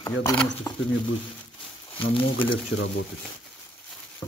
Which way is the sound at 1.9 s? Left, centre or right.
Left.